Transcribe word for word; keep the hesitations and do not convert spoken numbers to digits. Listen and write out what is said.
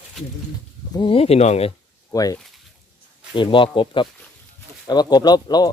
นี่พี่น้องไงกล้วย นี่บ่อกบครับ แต่ว่ากบเราเรา